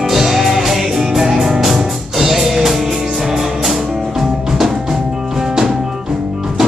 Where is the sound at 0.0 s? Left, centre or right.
Centre.